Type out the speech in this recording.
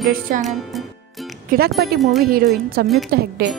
Updates channel. Kirik Party movie heroine Samyuktha Hegde.